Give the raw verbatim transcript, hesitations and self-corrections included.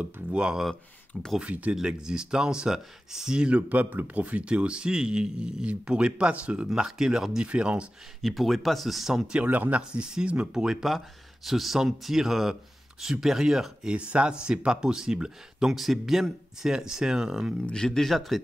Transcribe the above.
Pouvoir profiter de l'existence. Si le peuple profitait aussi, ils ne pourraient pas se marquer leur différence. Ils ne pourraient pas se sentir, leur narcissisme ne pourrait pas se sentir euh, supérieur. Et ça, c'est pas possible. Donc c'est bien, c'est, c'est un, j'ai déjà traité.